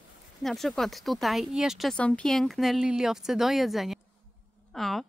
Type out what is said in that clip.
Na przykład tutaj jeszcze są piękne liliowce do jedzenia. O.